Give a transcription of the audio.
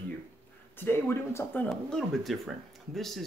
Today we're doing something a little bit different. This is